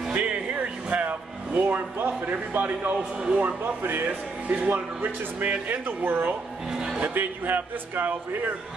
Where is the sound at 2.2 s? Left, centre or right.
Right.